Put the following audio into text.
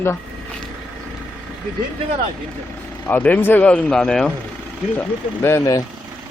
근데 냄새가 나요, 냄새가. 아, 냄새가 좀 나네요. 그래서 그것 때문에. 네네.